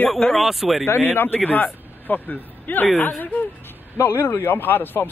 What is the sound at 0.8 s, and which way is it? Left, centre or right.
A man's voice, left.